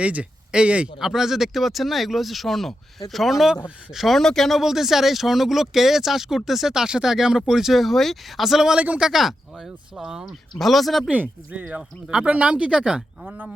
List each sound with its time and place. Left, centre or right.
0.0 s speech: right
0.9 s speech: centre
4.1 s speech: centre
4.6 s speech: centre
10.6 s speech: centre
11.1 s speech: right
11.8 s speech: centre